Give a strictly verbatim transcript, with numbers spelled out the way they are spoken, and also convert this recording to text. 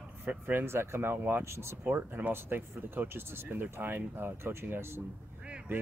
fr- friends that come out and watch and support, and I'm also thankful for the coaches to spend their time uh, coaching us and being.